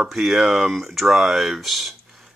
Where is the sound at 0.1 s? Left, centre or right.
Centre.